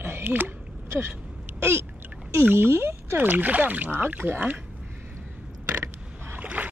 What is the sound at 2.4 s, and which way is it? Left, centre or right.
Speech, right.